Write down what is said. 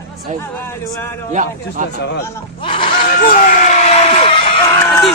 يا.